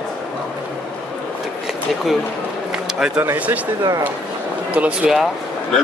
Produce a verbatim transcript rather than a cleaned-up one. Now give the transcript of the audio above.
Tak děkuju. Ale to nejseš ty tam. Tohle jsou já.